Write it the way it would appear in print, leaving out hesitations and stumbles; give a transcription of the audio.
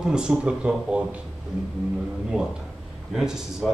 Suprotno od nulata. I ona će se zvati